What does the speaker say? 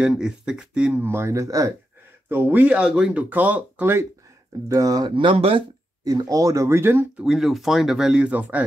Is 16 minus x. So we are going to calculate the numbers in all the regions. We need to find the values of x.